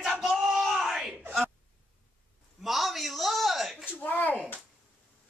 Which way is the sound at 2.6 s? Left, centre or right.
Centre.